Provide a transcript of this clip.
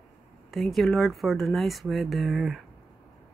Thank you, Lord, for the nice weather.